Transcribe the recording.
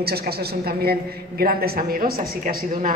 Muchos casos son también grandes amigos, así que ha sido una